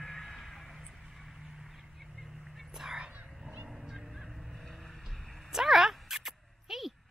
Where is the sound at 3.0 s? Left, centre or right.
Right.